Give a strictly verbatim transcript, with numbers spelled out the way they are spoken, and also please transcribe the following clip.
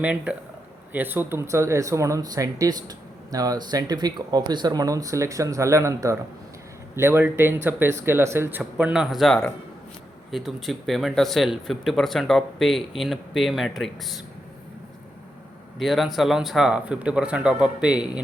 Payment S O तुमचं S O म्हणून scientist scientific officer म्हणून सिलेक्शन झाल्यानंतर लेवल टेनचं पे स्केल असेल छप्पन्न हजार ही तुमची पेमेंट असेल. Fifty percent of pay in pay matrix. Dearness allowance हा fifty percent of a pay in.